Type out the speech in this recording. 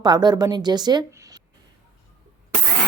Powder બની જશે.